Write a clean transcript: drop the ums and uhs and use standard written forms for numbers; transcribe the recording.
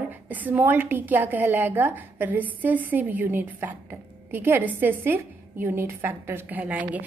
Small T क्या कहलाएगा, recessive unit factor, ठीक है, recessive unit factor कहलाएंगे।